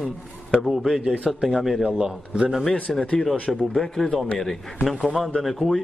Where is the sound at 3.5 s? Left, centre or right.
Centre.